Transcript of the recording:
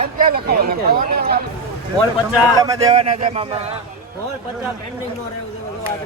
1650. તમે દેવાના છે મામા. 1650 પેન્ડિંગ નો રહેવું.